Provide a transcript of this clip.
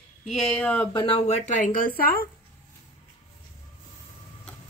ये बना हुआ है ट्रायंगल सा।